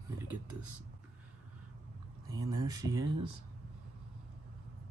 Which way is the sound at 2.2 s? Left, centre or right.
Centre.